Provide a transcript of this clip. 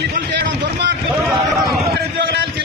చేయడం దుర్మార్గం. ఉద్యోగాలు.